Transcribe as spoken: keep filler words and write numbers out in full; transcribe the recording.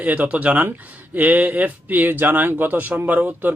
এ তথ্য জানান। এএফপি জানায়, গত সোমবার উত্তর।